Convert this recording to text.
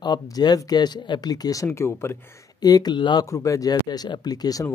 आप jazz cash application के ऊपर 1 लाख रुपए jazz cash application.